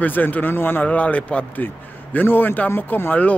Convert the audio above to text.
Represent, unu know a nuh lollipop ting. Yuh know when time mi come a love.